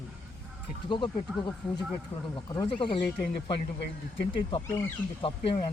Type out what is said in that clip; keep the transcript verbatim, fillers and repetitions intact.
పెట్టుకోక పెట్టుకోక పూజ పెట్టుకున్నాడు. ఒక్కరోజు కదా లేట్ అయింది, పన్నెండు పోయింది. తింటే తప్పేమొచ్చింది, తప్పేమి.